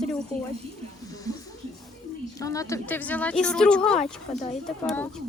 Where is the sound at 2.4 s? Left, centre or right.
Centre.